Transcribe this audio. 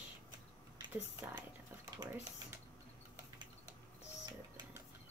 This side, of course. So then